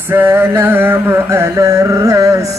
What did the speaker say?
Assalamu ala.